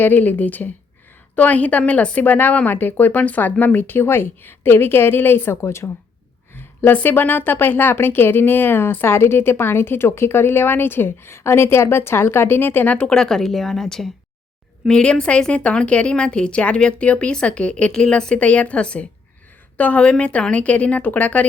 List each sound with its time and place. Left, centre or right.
0.0 s a woman's voice: left